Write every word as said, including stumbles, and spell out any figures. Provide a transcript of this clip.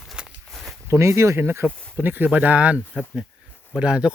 ตรงนี้ที่เราเห็นนะครับ ตรงนี้คือบาดาลครับเนี่ยบาดาลเจ้า